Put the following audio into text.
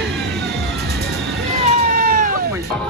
Oh my.